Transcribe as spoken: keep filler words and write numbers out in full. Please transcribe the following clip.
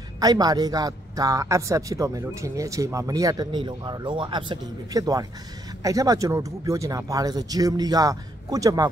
အဲ့မှာတည်းကဒါ upset ဖြစ်တော့မယ်လို့ထင်တဲ့အချိန်မှာမနေ့ကတနေ့လုံးကတော့လုံးဝ upset တွေဖြစ်သွားတယ်။အဲ့ထက်မှကျွန်တော်တို့တခုပြောချင်တာဘာလဲဆို Germany ကကိုကြမှာ။